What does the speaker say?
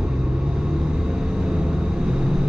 (no speech)